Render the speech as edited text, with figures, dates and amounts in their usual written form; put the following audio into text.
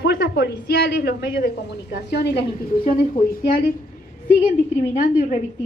Fuerzas policiales, los medios de comunicación y las instituciones judiciales siguen discriminando y